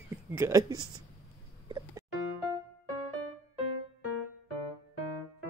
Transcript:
Guys.